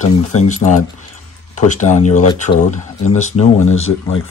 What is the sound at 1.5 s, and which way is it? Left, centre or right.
Speech, left.